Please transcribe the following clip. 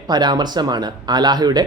പരാമർശമാണ്. ആലാഹയുടെ.